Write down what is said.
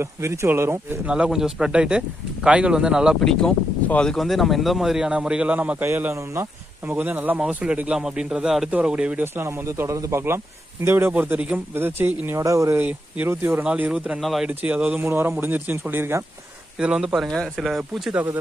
விரிச்சு வளரும், நல்லா கொஞ்சம் ஸ்ப்ரெட் ஆகிட்டு காய்கள் வந்து நல்லா பிடிக்கும். ஸோ அதுக்கு வந்து நம்ம எந்த மாதிரியான முறைகள்லாம் நம்ம கையாளணும்னா நமக்கு வந்து நல்லா மகசூல் எடுக்கலாம் அப்படின்றத அடுத்து வரக்கூடிய வீடியோஸ்லாம் நம்ம வந்து தொடர்ந்து பார்க்கலாம். இந்த வீடியோ பொறுத்த வரைக்கும் விதைச்சி இன்னையோட ஒரு 21 நாள் 22 நாள் ஆயிடுச்சு, அதாவது 3 வாரம் முடிஞ்சிருச்சுன்னு சொல்லியிருக்கேன். இதில் வந்து பாருங்க, சில பூச்சி தாக்குதல்.